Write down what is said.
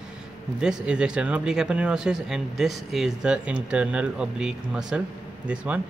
This is external oblique aponeurosis and this is the internal oblique muscle, this one.